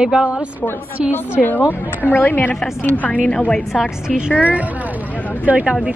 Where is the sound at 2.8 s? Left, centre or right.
Left.